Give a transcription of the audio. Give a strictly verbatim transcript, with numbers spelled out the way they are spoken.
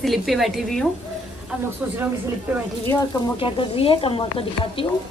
Slip पे बैठी हुई हूँ। आप लोग सोच रहे हो कि स्लिप पे बैठी हुई है और कम्मो क्या कर रही है, कम्मो को दिखाती हूँ।